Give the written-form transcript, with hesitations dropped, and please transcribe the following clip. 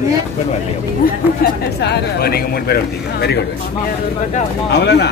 நீங்கள் 3 பேர் வந்துட்டீங்க. Very good. அவ்வளோதான்.